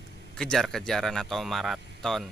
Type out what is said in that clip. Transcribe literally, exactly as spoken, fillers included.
kejar-kejaran atau maraton.